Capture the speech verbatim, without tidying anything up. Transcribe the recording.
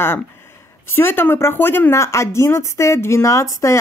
Все это мы проходим на одиннадцатое, двенадцатое.